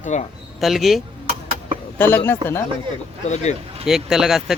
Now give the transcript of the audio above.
तलगी, तलग नसतं ना? एक तलग असतं.